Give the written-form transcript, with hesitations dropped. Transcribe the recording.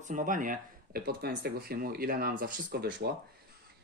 Podsumowanie pod koniec tego filmu, ile nam za wszystko wyszło.